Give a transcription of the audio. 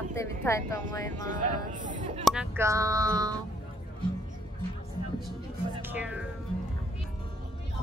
ってみたいと思います。なんか。